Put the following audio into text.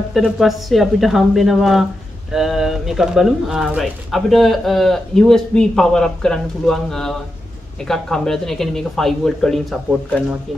ගත්තට පස්සේ අපිට හම්බෙනවා මේකක් බලමු. රයිට්. අපිට USB power up කරන්න පුළුවන් එකක් හම්බෙලා තියෙනවා. ඒ කියන්නේ මේක 5 volt වලින් සපෝට් කරනවා කියන.